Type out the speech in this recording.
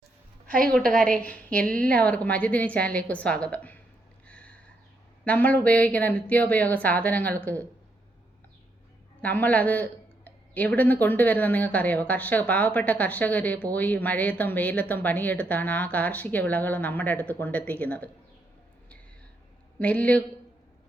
Hi കൂട്ടുകാരെ, എല്ലാവർക്കും അജിതിനി ചാനലിലേക്ക് സ്വാഗതം. നമ്മൾ ഉപയോഗിക്കുന്ന നിത്യോപയോഗ സാധനങ്ങൾക്ക് നമ്മളത് എവിടുന്ന് കൊണ്ടുവരുന്നത് നിങ്ങൾക്കറിയാമോ? പാവപ്പെട്ട കർഷകർ പോയി മഴയത്തും വെയിലത്തും പണിയെടുത്താണ് ആ കാർഷിക വിളകൾ നമ്മുടെ അടുത്ത് കൊണ്ടെത്തിക്കുന്നത്. നെല്ല്.